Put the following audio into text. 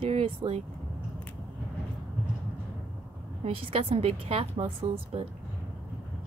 Seriously. I mean, she's got some big calf muscles, but.